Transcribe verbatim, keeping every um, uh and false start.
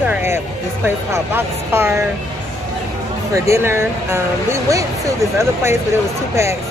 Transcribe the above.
We are at this place called Boxcar for dinner. Um, we went to this other place, but it was too packed.